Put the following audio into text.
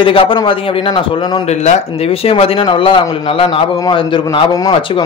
இதுக்கப்புறம் பார்த்தீங்க அப்படின்னா நான் சொல்லணும்னு இல்லை, இந்த விஷயம் பார்த்தீங்கன்னா நல்லா அவங்களுக்கு நல்லா ஞாபகமாக இருந்திருக்கும், ஞாபகமாக வச்சுக்கோங்க.